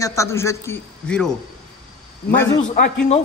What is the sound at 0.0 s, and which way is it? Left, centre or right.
Speech, centre.